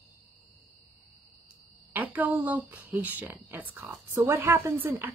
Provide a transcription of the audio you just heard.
Echolocation, it's called. So what happens in